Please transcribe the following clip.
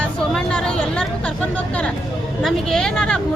ಸೋಮಣ್ಣರು ಎಲ್ಲರಿಗೂ ಕರ್ಕೊಂಡು ಹೋಗ್ತಾರ. ನಮಗೆ ಏನಾರ.